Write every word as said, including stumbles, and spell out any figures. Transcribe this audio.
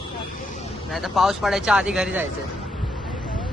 नाही तर पाऊस पडायच्या आधी घरी जायचं.